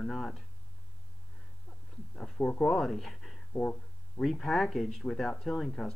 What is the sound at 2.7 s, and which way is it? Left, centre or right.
Speech, centre.